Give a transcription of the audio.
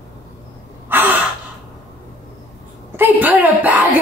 They put a bag